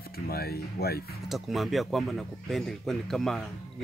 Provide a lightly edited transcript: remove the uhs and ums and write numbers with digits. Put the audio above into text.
To my wife. Hata kumwambia kwamba nakupenda ilikuwa ni kama.